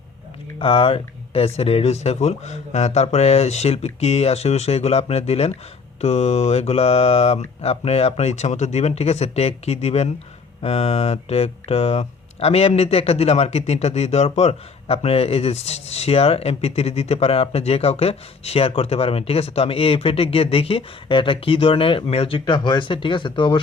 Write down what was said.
RS radio Saiful. তারপরে শিল্পী কি আসে বিষয় এগুলো আপনি দিলেন। তো এগুলা আপনি আপনার ইচ্ছা মতো দিবেন, ঠিক আছে। ট্যাগ কি দিবেন, ট্যাগটা আমি এমনিতে একটা দিলাম আর কি। তিনটা দিয়ে দেওয়ার পর আপনি এই যে শেয়ার MP3 দিতে পারেন, আপনি যে কাউকে শেয়ার করতে পারবেন, ঠিক আছে। তো আমি এই ইফেক্টে গিয়ে দেখি এটা কী ধরনের মিউজিকটা হয়েছে, ঠিক আছে। তো অবশ্যই।